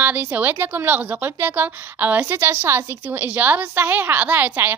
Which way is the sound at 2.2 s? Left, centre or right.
Right.